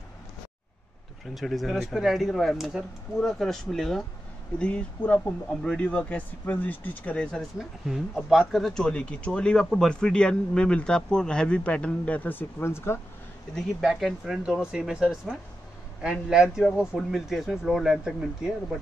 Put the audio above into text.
तो friends design crush पे ready करवाया हमने सर, पूरा क्रश मिलेगा। ये देखिए पूरा आपको एम्ब्रॉयडरी वर्क है, सीक्वेंस स्टिच करे सर इसमें। अब बात करते हैं चोली की। चोली भी आपको बर्फी डिजाइन में मिलता है, आपको हैवी पैटर्न रहता है सीक्वेंस का। ये देखिए back and front दोनों सेम है सर इसमें, एंड लेंथ भी आपको फुल मिलती है इसमें, फ्लोर लेंथ तक मिलती है।